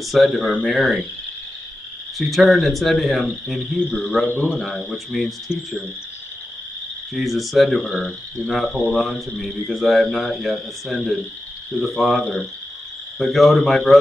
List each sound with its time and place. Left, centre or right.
0.0 s speech: centre
2.1 s speech: centre
7.2 s speech: centre